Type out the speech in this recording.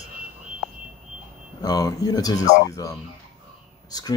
Now you notice this is screen.